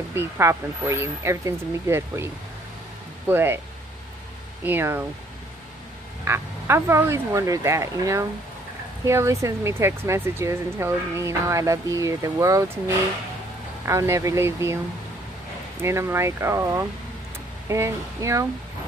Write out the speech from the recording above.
Be popping for you. Everything's gonna be good for you. But, you know, I've always wondered that, you know. He always sends me text messages and tells me, you know, I love you, you're the world to me. I'll never leave you. And I'm like, oh. And, you know,